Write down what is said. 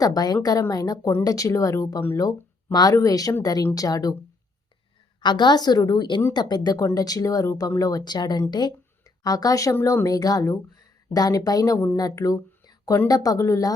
భయంకరమైన కొండ చిలువ రూపంలో మారువేషం ధరించాడు. అఘాసురుడు ఎంత పెద్ద కొండ చిలువ రూపంలో వచ్చాడంటే ఆకాశంలో మేఘాలు దానిపైన ఉన్నట్లు, కొండ పగులులా.